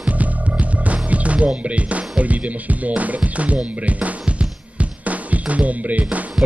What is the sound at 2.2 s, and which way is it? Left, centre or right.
Speech, right.